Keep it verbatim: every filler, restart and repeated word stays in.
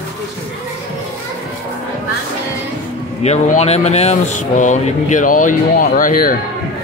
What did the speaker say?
You ever want M and M's? Well, you can get all you want right here.